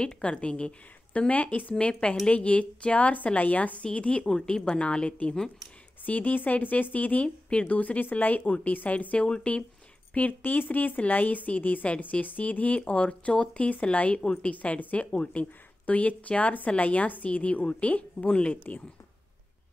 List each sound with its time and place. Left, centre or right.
0.0 s a woman's voice: left
4.3 s a woman's voice: centre
6.0 s speech: left
7.2 s speech: centre
7.6 s a woman's voice: left
10.1 s a woman's voice: left